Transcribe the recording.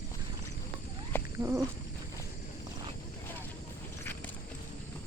Oo.